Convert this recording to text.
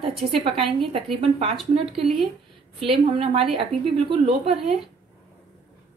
अच्छे से पकाएंगे तकरीबन 5 मिनट के लिए। फ्लेम हमने हमारी अभी भी बिल्कुल लो पर है।